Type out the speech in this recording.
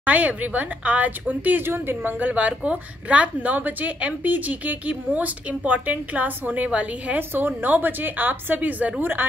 Hi everyone, आज 29 जून दिन मंगलवार को रात 9 बजे MPGK की most important class होने वाली है। सो 9 बजे आप सभी ज़रूर आएं।